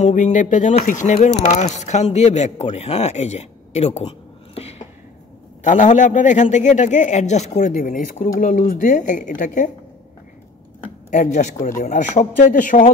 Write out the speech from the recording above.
Moving নাইফটা যেন six নাইফের মাঝখান দিয়ে ব্যাক করে, হ্যাঁ এই যে এরকম। তা না হলে আপনারা এখান থেকে এটাকে অ্যাডজাস্ট করে দেবেন, এই স্ক্রুগুলো লুজ দিয়ে এটাকে অ্যাডজাস্ট করে দেবেন। আর সবচাইতে সহজ।